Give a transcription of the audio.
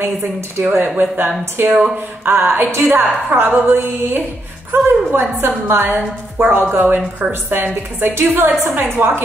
Amazing to do it with them too. I do that probably once a month where I'll go in person because I do feel like sometimes walking